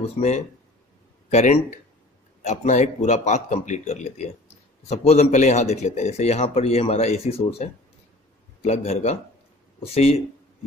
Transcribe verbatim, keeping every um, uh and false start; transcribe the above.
उसमें करंट अपना एक पूरा पाथ कंप्लीट कर लेती है। सपोज हम पहले यहाँ देख लेते हैं, जैसे यहाँ पर ये हमारा एसी सोर्स है प्लग घर का, उससे।